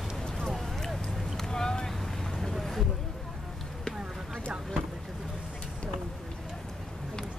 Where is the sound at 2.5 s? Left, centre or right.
Centre.